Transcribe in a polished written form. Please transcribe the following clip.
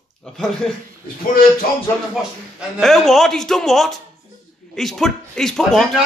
He's put her tongs on the washing. And Her what? He's done what? He's put what?